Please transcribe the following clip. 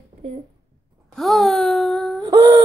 Oh.